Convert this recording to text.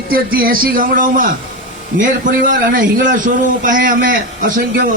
70થી 80 ગામડાઓમાં મેર પરિવાર અને હિંગળા સ્વરૂપ પાસે અમે અસંખ્ય.